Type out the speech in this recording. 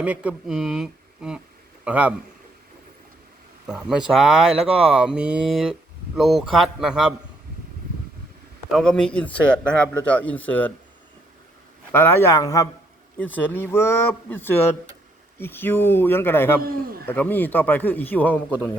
เมกนะครับ ไม่ใช้แล้วก็มี low cut นะครับ แล้วก็มี insert นะครับ เราจะ insert หลายๆอย่างครับ insert reverb insert EQ ยังก็ได้ครับ แต่ก็มีต่อไปคือ EQ เขามากดตรงนี้